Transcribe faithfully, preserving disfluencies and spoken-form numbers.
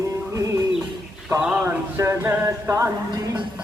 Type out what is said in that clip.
കാഞ്ചന കാഞ്ചി.